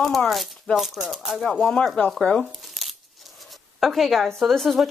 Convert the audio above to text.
Walmart Velcro. I've got Walmart Velcro. Okay guys, so this is what